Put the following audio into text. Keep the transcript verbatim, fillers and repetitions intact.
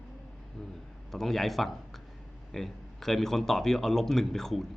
เราต้องย้ายฝั่ง เอ๊ะเคยมีคนตอบพี่เอาลบหนึ่งไปคูณ